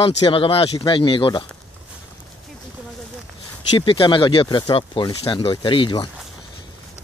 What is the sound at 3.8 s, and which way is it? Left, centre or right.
Speech, left.